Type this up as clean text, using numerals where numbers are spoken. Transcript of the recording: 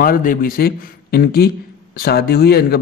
देवी से इनकी शादी हुई है, इनका।